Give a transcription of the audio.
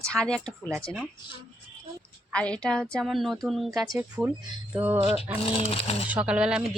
ছাদে একটা ফুল আছে না? আর এটা হচ্ছে আমার নতুন গাছের ফুল। তো আমি সকালবেলা আমি।